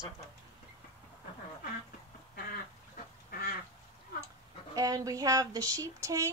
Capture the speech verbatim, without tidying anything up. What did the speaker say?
And we have the sheep tank.